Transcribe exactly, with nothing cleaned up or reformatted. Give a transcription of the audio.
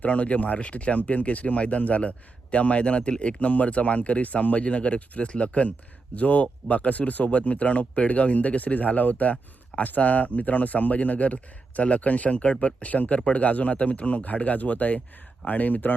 मित्रांनो, जे महाराष्ट्र चॅम्पियन केसरी मैदान झालं, त्या मैदानातील एक नंबरचा मानकरी संभाजीनगर एक्सप्रेस लखन, जो बकासूरसोबत मित्रांनो पेडगाव हिंदकेसरी झाला होता, असा मित्रांनो संभाजीनगरचा लखन शंकरपट शंकरपट गाजवून आता मित्रांनो घाट गाजवत आहे. आणि मित्रांनो.